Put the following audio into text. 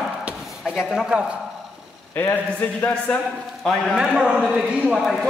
I get the knockout. Eğer dize gidersem aynı Remember on the beginning what I